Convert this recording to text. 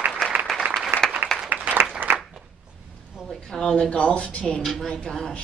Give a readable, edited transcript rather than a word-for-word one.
Holy cow, the golf team, my gosh.